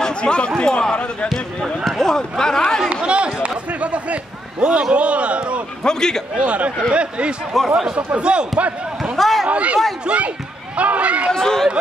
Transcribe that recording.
Só que tem uma parada do tempo. Porra, caralho! Vai pra frente, vai pra frente. Boa bola! Vamos, Giga! Porra, aperta isso. Bora, faz. Gol! Vai! Vai, vai, vai!